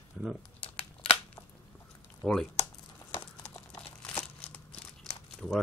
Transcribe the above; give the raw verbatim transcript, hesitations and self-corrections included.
No. Ole. Igual.